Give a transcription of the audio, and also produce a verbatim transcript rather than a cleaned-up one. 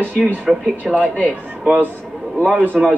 Used for a picture like this? Well, loads and loads.